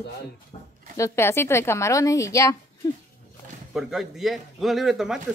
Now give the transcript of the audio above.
Los pedacitos de camarones y ya. Porque hoy 10, una libra de tomate.